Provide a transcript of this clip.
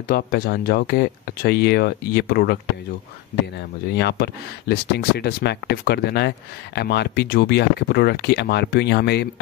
तो आप पहचान जाओ कि अच्छा ये प्रोडक्ट है जो देना है मुझे। यहाँ पर लिस्टिंग स्टेटस में एक्टिव कर देना है। MRP जो भी आपके प्रोडक्ट की MRP हो, यहाँ मेरी।